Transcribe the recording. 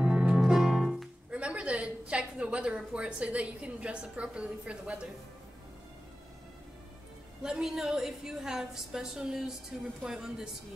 Remember to check the weather report so that you can dress appropriately for the weather. Let me know if you have special news to report on this week.